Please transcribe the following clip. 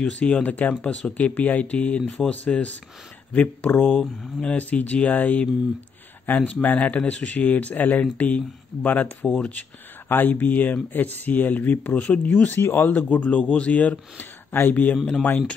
You see on the campus, so KPIT, Infosys, Wipro, CGI, and Manhattan Associates, L&T, Bharat Forge, IBM, HCL, Wipro. So you see all the good logos here. IBM,